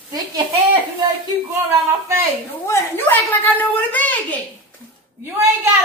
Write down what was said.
Stick your hand in there, keep going around my face. What? You act like I know where the bag is. You ain't got.